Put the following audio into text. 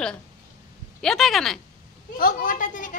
येत आहे का नाही? हो.